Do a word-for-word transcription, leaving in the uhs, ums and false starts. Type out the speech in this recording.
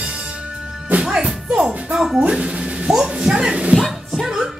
太祖高君，风车轮，风车轮。